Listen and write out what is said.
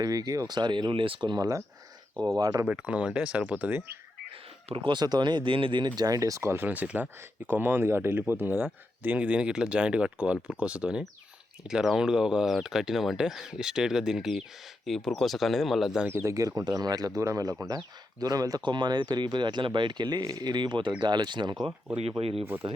వీకి ఒకసారి ఎరువులు వేసుకొని మళ్ళీ వాటర్ పెట్టుకున్నామంటే సరిపోతుంది. పురుకోసతోని దీన్ని జాయింట్ వేసుకోవాలి ఫ్రెండ్స్. ఇట్లా ఈ కొమ్మ ఉంది కాబట్టి వెళ్ళిపోతుంది కదా, దీనికి ఇట్లా జాయింట్ కట్టుకోవాలి పురుకోసతోని. ఇట్లా రౌండ్గా ఒక కట్టినామంటే స్ట్రైట్గా దీనికి ఈ పురుకోసకు అనేది మళ్ళీ దానికి దగ్గరకు ఉంటుంది అనమాట. ఇట్లా దూరం వెళ్ళకుండా, దూరం వెళ్తే కొమ్మ అనేది పెరిగి పెరిగి అట్లనే బయటికి వెళ్ళి ఇరిగిపోతుంది. గాలి వచ్చింది అనుకో ఉరిగిపోయి ఇరిగిపోతుంది.